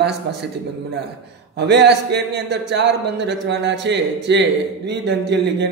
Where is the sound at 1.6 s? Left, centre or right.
Right.